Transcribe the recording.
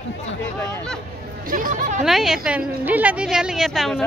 ल यता लीला दिदी अलिक यता आउनु।